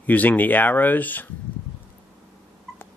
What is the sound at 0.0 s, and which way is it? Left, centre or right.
Speech, left.